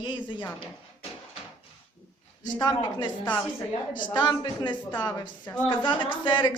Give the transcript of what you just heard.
Заяви. Штампик не ставився. Штампик не ставився. Сказали ксерокс.